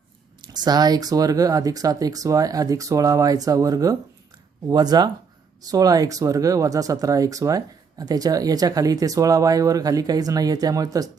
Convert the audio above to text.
6 x वर्ग अधिक 7 x Y अधिक 16 वायचा वर्ग वजा 16 एक्स वर्ग वजा 17 एक्स वाय. याच्या खाली इथे 16 वाय वर्ग खाली काहीच नाही आहे, त्यामुळे.